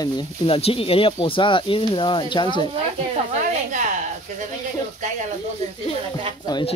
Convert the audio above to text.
Y la chica quería posada y le daba chance. Ay, que se venga y que nos caiga los dos encima de la casa.